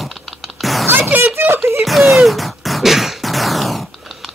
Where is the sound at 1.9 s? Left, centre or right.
Centre.